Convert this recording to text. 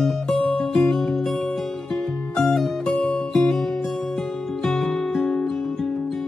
(no speech)